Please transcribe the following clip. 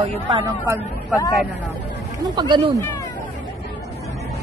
Yung paano pag ano, no? Anong pag ganun?